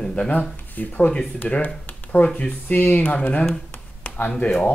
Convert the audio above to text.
된다면 이 produced를 producing 하면은 안 돼요.